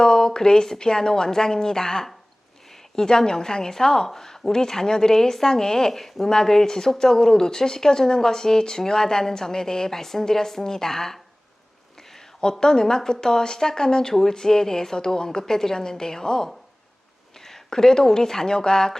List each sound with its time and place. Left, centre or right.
0.0 s a woman's voice: centre
12.4 s a woman's voice: centre